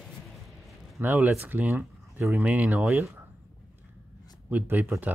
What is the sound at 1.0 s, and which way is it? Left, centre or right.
Speech, right.